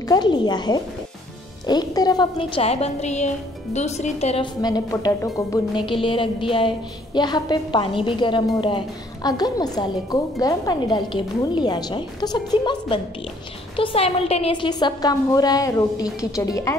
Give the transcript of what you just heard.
कर लिया है। एक तरफ अपनी चाय बन रही है, दूसरी तरफ मैंने पोटैटो को भूनने के लिए रख दिया है। यहाँ पे पानी भी गर्म हो रहा है। अगर मसाले को गर्म पानी डाल के भून लिया जाए तो सब्ज़ी मस्त बनती है। तो साइमल्टेनियसली सब काम हो रहा है, रोटी, खिचड़ी एंड।